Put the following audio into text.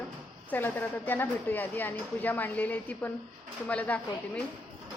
चला तर आता त्यांना भेटूया आधी आणि पूजा मांडलेली आहे ती पण तुम्हाला दाखवते मी.